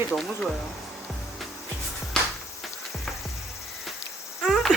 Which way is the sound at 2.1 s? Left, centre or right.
Centre.